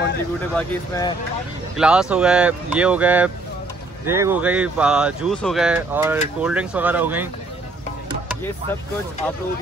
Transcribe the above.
Contribute है। बाकी इसमें ग्लास हो गए, ये हो गए, देग हो गई, जूस हो गए और कोल्ड ड्रिंक्स वगैरह हो गई। ये सब कुछ आप लोगों।